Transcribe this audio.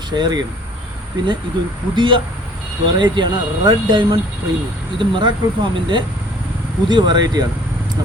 Share ചെയ്യണം. പിന്നെ ഇതൊരു പുതിയ വെറൈറ്റിയാണ്, red diamond premium. ഇത് മിറാക്കിൾ ഫാമിന്റെ പുതിയ വെറൈറ്റിയാണ്.